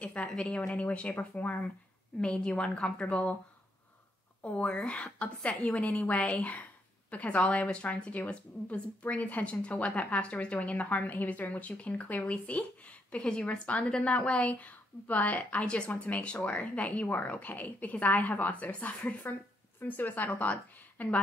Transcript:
If that video in any way, shape, or form made you uncomfortable or upset you in any way, because all I was trying to do was bring attention to what that pastor was doing and the harm that he was doing, which you can clearly see because you responded in that way. But I just want to make sure that you are okay, because I have also suffered from suicidal thoughts and